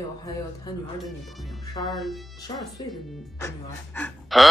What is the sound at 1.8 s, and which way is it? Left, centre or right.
Speech, centre.